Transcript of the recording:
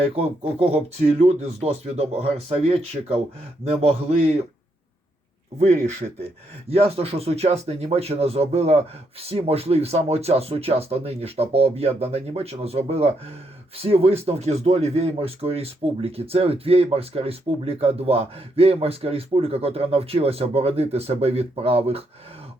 Якого б ці люди з досвідом горсоветчиків не могли вирішити. Ясно, що сучасна Німеччина зробила всі можливі, саме оця сучасна нинішня пооб'єднана Німеччина зробила всі висновки з долі Веймарської республіки. Це от Веймарська республіка 2. Веймарська республіка, котра навчилася боронити себе від правих.